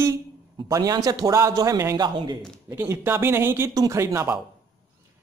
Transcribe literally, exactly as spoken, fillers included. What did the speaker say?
बनियान से थोड़ा जो है महंगा होंगे, लेकिन इतना भी नहीं कि तुम खरीद ना पाओ।